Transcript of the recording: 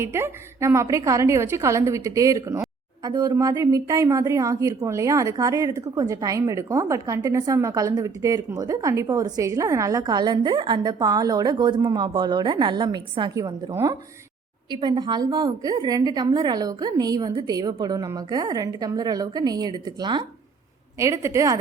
நம்ம அப்படியே கரண்டியை வச்சு கலந்து விட்டுட்டே இருக்கணும். அது ஒரு மாதிரி மிட்டாய் மாதிரி ஆகியிருக்கும் இல்லையா, அது கரையிறதுக்கு கொஞ்சம் டைம் எடுக்கும். பட் கண்டினியூஸாக நம்ம கலந்து விட்டுட்டே இருக்கும்போது கண்டிப்பாக ஒரு ஸ்டேஜில் அது நல்லா கலந்து அந்த பாலோட கோதுமை மாவு பாலோட நல்லா மிக்ஸ் ஆகி வந்துடும். இப்போ இந்த ஹல்வாவுக்கு 2 டம்ளர் அளவுக்கு நெய் வந்து தேவைப்படும் நமக்கு. 2 டம்ளர் அளவுக்கு நெய் எடுத்துக்கலாம். எடுத்துட்டு அதை